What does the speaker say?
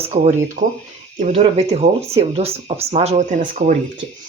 Сковорідку і буду робити голубці, буду обсмажувати на сковорідці.